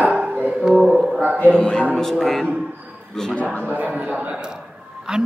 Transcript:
Yaitu Raden Nama ini masukin. Belum masuk nama.